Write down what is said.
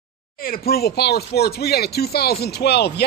At Approval Powersports, we got a 2012